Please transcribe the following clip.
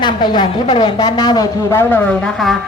นำไปหย่อนที่บริเวณด้านหน้าเวทีได้เลยนะคะ